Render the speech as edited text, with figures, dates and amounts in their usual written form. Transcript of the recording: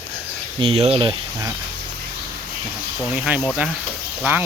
นี่เยอะเลยนะฮะ พวกนี้ให้หมดนะล้าง